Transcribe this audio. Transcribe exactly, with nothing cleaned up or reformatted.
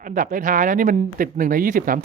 อันดับท้ายๆนะนี่มันติดหนึ่งในยี่สิบสาม